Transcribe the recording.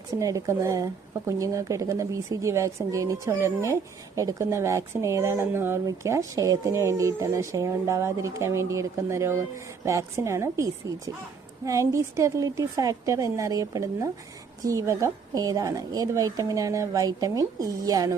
Vaccine എടുക്കുന്നത്? അപ്പോൾ കുഞ്ഞുങ്ങൾക്ക് എടുക്കുന്ന BCG vaccine, ജനിച്ച ഉടനെ എടുക്കുന്ന വാക്സിൻ ഏതാണെന്ന് ഓർമ്മിക്കുക. ക്ഷയത്തിന് വേണ്ടിയിട്ടാണ്. ക്ഷയം ഉണ്ടാവാതിരിക്കാൻ വേണ്ടി എടുക്കുന്ന വാക്സിനാണ് BCG. Anti sterility factor എന്നറിയപ്പെടുന്ന ജീവകം ഏതാണ്? ഏത് വൈറ്റമിനാണ്? വൈറ്റമിൻ E ആണ്.